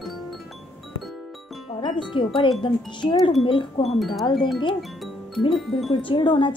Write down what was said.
और अब इसके ऊपर एकदम चिल्ड मिल्क को हम डाल देंगे। मिल्क बिल्कुल चिल्ड होना।